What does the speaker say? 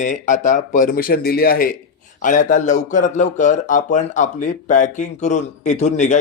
आता परमिशन दिली आहे आणि आता लवकरात लवकर आपण आपली पॅकिंग करून इथून निघायचं.